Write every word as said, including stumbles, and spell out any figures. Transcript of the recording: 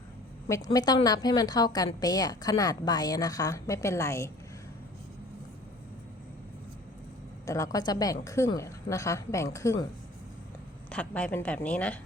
ไม่ไม่ต้องนับให้มันเท่ากันเป๊ะขนาดใบนะคะ ไม่เป็นไร แต่เราก็จะแบ่งครึ่งนะคะ แบ่งครึ่ง ถักใบเป็นแบบนี้นะ